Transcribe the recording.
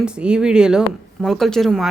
ఈ వీడియోలో మొలకల చెరువు.